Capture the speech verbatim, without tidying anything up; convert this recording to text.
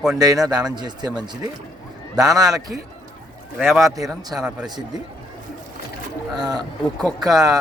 పండైనా దానం చేస్తే మంచిది. దానాలకి రేవాతీరం చాలా ప్రసిద్ధి. ఒక్కొక్క.